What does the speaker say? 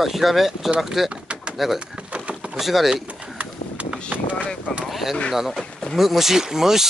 ヒラメじゃなくて、何これ、虫ガレイ。虫ガレイかな。変なの。虫。